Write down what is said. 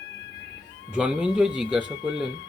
জন্মেঞ্জয় জিজ্ঞাসা করলেন,